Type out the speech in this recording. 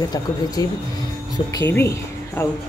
ତାକୁ ଭିଜେଇବି, ଶୁଖେଇବି ଆଉ।